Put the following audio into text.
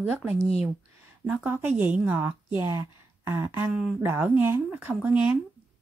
Rất là nhiều. Nó có cái vị ngọt và ăn đỡ ngán, nó không có ngán.